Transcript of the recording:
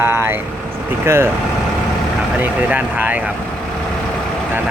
ายสติกเกอร์ ครับอันนี้คือด้านท้ายครับ ด้าน